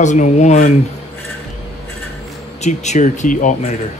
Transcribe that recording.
2001 Jeep Cherokee alternator.